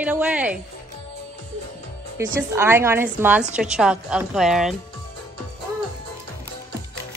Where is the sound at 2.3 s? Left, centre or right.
Centre.